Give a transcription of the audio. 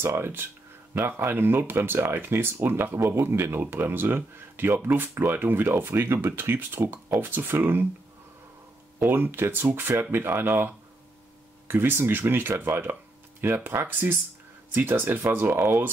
Zeit, nach einem Notbremsereignis und nach Überbrücken der Notbremse die Hauptluftleitung wieder auf Regelbetriebsdruck aufzufüllen und der Zug fährt mit einer gewissen Geschwindigkeit weiter. In der Praxis sieht das etwa so aus.